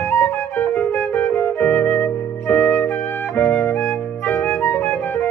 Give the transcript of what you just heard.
(no speech)